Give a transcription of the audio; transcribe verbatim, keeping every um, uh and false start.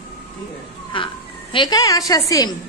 हा, हे काय अशा सेम.